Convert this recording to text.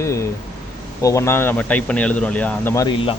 ஒவ்வொன்றா நம்ம டைப் பண்ணி எழுதுறோம் இல்லையா, அந்த மாதிரி இல்லை.